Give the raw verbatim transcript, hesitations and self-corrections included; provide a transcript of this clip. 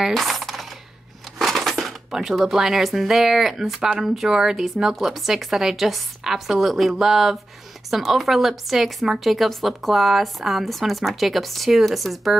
Bunch of lip liners in there. In this bottom drawer, these Milk lipsticks that I just absolutely love. Some Ofra lipsticks, Marc Jacobs lip gloss. Um, this one is Marc Jacobs too. This is Burberry.